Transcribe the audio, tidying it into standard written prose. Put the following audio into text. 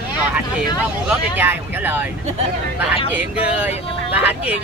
Rồi hãnh diện quá, mua góp cho trai còn trả lời. Bà hãnh diện ghê, bà hãnh diện.